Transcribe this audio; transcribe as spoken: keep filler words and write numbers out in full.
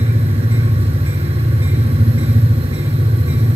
(no speech)